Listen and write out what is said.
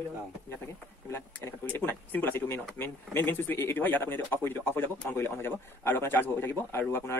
ইয়াত থাকে এইবিলাক। এনেকুৱা কৰিলে একো নাই, চিম্পল আছে। এইটো মেইন চুইচটো এইটো হয়। ইয়াত আপুনি অফ কৰি দিলে অফ হৈ যাব, অন কৰিলে অন হৈ যাব আৰু আপোনাৰ চাৰ্জ হৈ থাকিব আৰু আপোনাৰ।